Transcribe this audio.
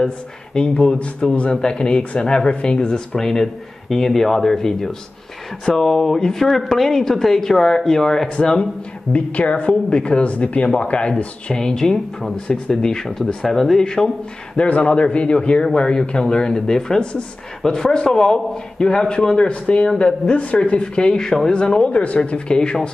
Inputs, tools and techniques, and everything is explained in the other videos. So if you're planning to take your exam, be careful because the PMBOK Guide is changing from the 6th edition to the 7th edition. There's another video here where you can learn the differences. But first of all, you have to understand that this certification is an older certification.